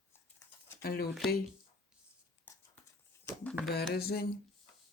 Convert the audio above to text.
Лютий, березень.